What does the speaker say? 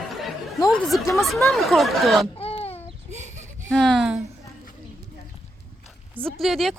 Ne oldu, zıplamasından mı korktun? Evet. Ha. Zıplıyor diye.